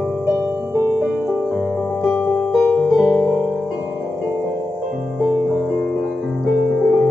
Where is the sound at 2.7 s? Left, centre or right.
Centre.